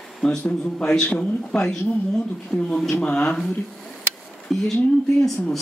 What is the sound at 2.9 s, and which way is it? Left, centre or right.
Speech, left.